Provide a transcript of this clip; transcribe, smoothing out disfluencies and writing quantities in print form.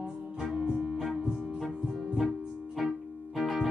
(no speech)